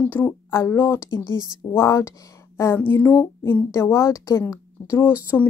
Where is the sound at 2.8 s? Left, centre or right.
Left.